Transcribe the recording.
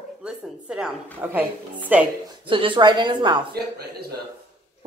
Listen, sit down. Okay, stay. So just right in his mouth. Yep, right in his mouth.